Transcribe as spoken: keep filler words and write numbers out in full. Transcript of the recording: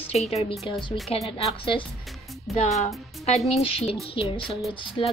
Administrator because we cannot access the admin sheet here. So let's log.